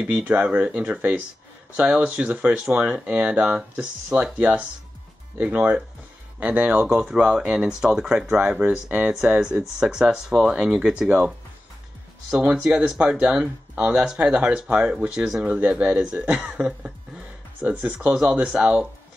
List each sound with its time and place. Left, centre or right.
0.0 s speech: centre
6.9 s speech: centre
15.4 s speech: centre